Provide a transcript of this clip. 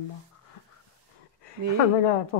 Niin. Minä.